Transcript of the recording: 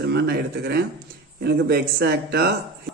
நான் எடுத்துக்கிறேன். எனக்கு இப்போ எக்ஸாக்டாக.